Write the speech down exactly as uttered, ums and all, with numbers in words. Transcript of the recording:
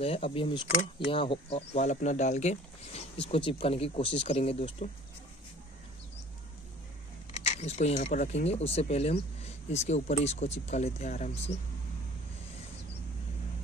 गया। अभी हम इसको यहाँ वाल अपना डाल के इसको चिपकाने की कोशिश करेंगे दोस्तों। इसको यहाँ पर रखेंगे, उससे पहले हम इसके ऊपर ही इसको चिपका लेते हैं आराम से।